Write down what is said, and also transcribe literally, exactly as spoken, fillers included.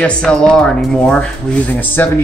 S L R anymore. We're using a seventy.